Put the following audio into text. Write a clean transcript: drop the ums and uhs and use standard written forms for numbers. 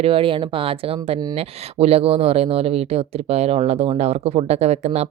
പരിപാടിയാണ് പാചകം തന്നെ ഉലകമെന്ന് പറയുന്ന പോലെ വീട്ടിൽ ഒത്തിരി പേരുള്ളത് കൊണ്ട് അവർക്ക് ഫുഡൊക്കെ വെക്കുന്ന.